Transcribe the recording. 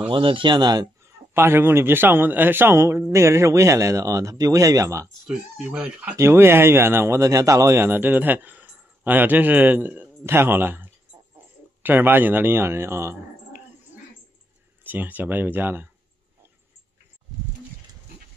我的天呐，80公里比上午那个人是威海来的啊，他比威海远吧？对，比威海远。比威海还远呢！我的天，大老远的，真是太，哎呀，真是太好了，正儿八经的领养人啊！行，小白有家了。